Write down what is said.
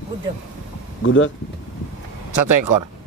Gudeg. Gudeg satu ekor.